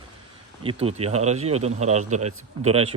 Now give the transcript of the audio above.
І тут є гаражі, один гараж, до речі,